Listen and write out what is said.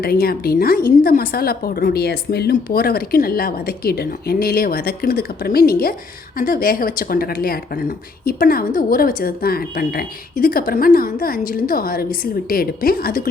பண்ணுறீங்க அப்படின்னா இந்த மசாலா பவுடருடைய ஸ்மெல்லும் போகிற வரைக்கும் நல்லா வதக்கிடணும். எண்ணெயிலே வதக்குனதுக்கப்புறமே நீங்கள் அந்த வேக வச்ச கொண்டக்கடலையை ஆட் பண்ணணும். இப்போ நான் வந்து ஊற வச்சதை தான் ஆட் பண்ணுறேன். இதுக்கப்புறமா நான் வந்து 5லேருந்து 6 விசில் விட்டு எடுப்பேன். அதுக்குள்ளே.